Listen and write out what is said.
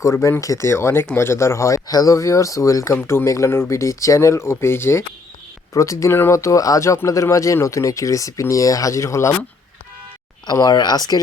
করবেন, খেতে অনেক মজাদার হয়। Hello viewers, welcome to Meghlanur BD channel ও পেজে। প্রতিদিনের মতো আজও আপনাদের মাঝে নতুন একটি রেসিপি নিয়ে হাজির হলাম। আমার আজকের